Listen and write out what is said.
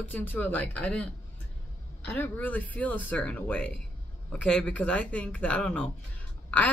Looked into it, like, I didn't really feel a certain way, okay? Because I think that, I don't know, I